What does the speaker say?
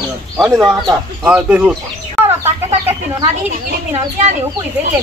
Oni no haka. Ai, behut. Oro takke takke pinon hadi hidi hidi pinon siyani u pui pelle.